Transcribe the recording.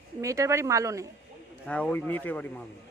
মেয়েটার বাড়ি মালনে। হ্যাঁ, ওই মেয়েটার বাড়ি মালদা।